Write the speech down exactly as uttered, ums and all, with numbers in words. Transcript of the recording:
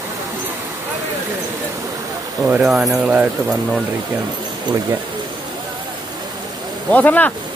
ഓരോ ആനകളായിട്ട് വന്നുകൊണ്ടിരിക്കുകയാണ് കുളിക്കാൻ.